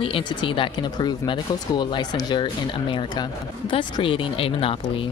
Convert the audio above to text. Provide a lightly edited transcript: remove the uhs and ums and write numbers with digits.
Entity that can approve medical school licensure in America, thus creating a monopoly.